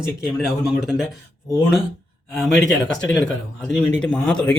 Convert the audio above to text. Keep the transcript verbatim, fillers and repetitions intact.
Check ചെയ്യാൻ വേണ്ടി Rahul മാങ്കൂട്ടത്തിന്റെ phone മേടിക്കാമല്ലോ, കസ്റ്റഡിയിലെടുക്കാമല്ലോ, അതിന് വേണ്ടിയിട്ട് മാത്രം.